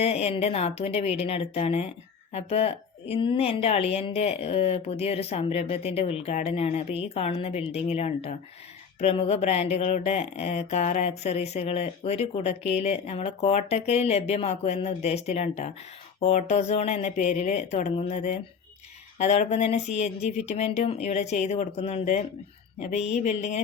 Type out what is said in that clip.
എന്റെ നാത്തൂന്റെ വീടിനടുത്താണ്. അപ്പോൾ ഇന്ന് എന്റെ അളിയന്റെ പുതിയൊരു സംരംഭത്തിന്റെ ഉദ്ഘാടനമാണ്. അപ്പോൾ ഈ കാണുന്ന ബിൽഡിങ്ങിലാണ് കേട്ടോ പ്രമുഖ ബ്രാൻഡുകളുടെ കാർ ആക്സറീസുകൾ ഒരു കുടക്കീഴിൽ നമ്മളെ കോട്ടക്കലിൽ ലഭ്യമാക്കുക എന്ന ഉദ്ദേശത്തിലാണ് കേട്ടോ ഓട്ടോസോൺ എന്ന പേരിൽ തുടങ്ങുന്നത്. അതോടൊപ്പം തന്നെ CNG ഫിറ്റ്മെൻറ്റും ഇവിടെ ചെയ്ത് കൊടുക്കുന്നുണ്ട്. അപ്പോൾ ഈ ബിൽഡിങ്ങിന്.